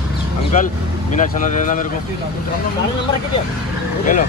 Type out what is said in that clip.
Uncle बिना चना देना मेरे को। ले लो।